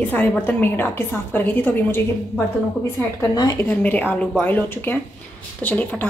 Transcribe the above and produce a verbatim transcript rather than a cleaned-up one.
ये सारे बर्तन मेड आके साफ़ कर गई थी, तो अभी मुझे ये बर्तनों को भी सेट करना है। इधर मेरे आलू बॉयल हो चुके हैं, तो चलिए फटाफट।